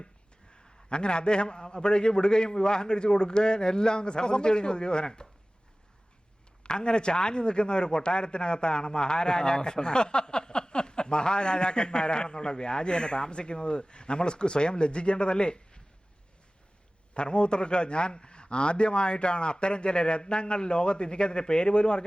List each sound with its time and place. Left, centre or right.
0.9 s a man's voice: left
6.6 s a man's voice: left
17.2 s a man's voice: left